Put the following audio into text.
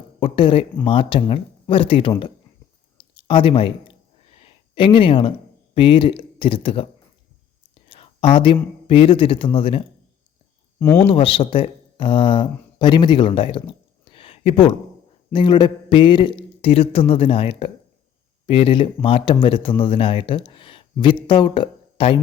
ഒട്ടേറെ മാറ്റങ്ങൾ വരുത്തിയിട്ടുണ്ട്. ആദ്യമായി, എങ്ങനെയാണ് പേര് തിരുത്തുക? ആദ്യം പേര് തിരുത്തുന്നതിന് 3 വർഷത്തെ പരിമിതികളുണ്ടായിരുന്നു. ഇപ്പോൾ നിങ്ങളുടെ പേര് തിരുത്തുന്നതിനായിട്ട്, പേരിൽ മാറ്റം വരുത്തുന്നതിനായിട്ട് വിത്തൗട്ട് ടൈം.